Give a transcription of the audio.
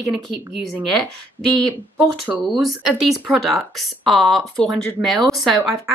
Going to keep using it. The bottles of these products are 400 ml, so I've